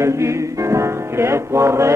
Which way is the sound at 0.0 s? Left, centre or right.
Right.